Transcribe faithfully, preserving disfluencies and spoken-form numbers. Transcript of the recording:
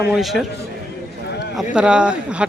মহিষের। আপনারা হাট।